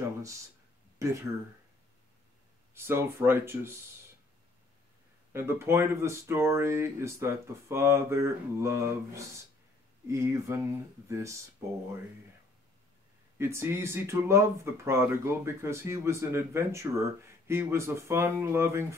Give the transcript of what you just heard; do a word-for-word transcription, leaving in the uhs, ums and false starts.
Jealous, bitter, self-righteous. And the point of the story is that the father loves even this boy. It's easy to love the prodigal because he was an adventurer. He was a fun-loving